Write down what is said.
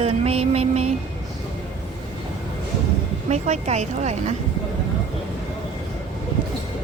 ดินไม่ค่อยไกลเท่าไหร่นะ